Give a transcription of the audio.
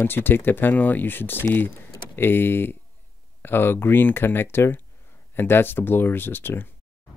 Once you take the panel out, you should see a green connector, and that's the blower resistor.